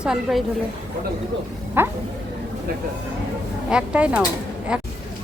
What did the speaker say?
সানব্রাইট হলে। হ্যাঁ, একটাই নাও। এক।